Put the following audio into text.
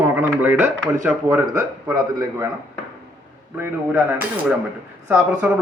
നോക്കണം, ബ്ലേഡ് വലിച്ചാൽ പോരരുത്, പോരാത്തതിലേക്ക് വേണം ബ്ലേഡ് ഊരാനായിട്ട്. ഇങ്ങനെ ഊരാൻ പറ്റും. സാപ്രസർ.